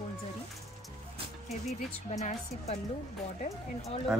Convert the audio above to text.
Zari, heavy rich Banarasi pallu border and all over.